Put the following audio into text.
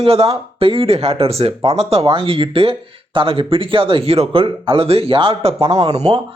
இவங்க தான் paid haters. பணத்தை வாங்கிக்கிட்டு தனக்கு பிடிக்காத ஹீரோக்கள் அல்லது யார்கிட்ட பணம் வாங்கணுமோ.